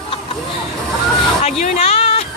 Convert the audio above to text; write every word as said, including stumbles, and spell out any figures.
Agyo na!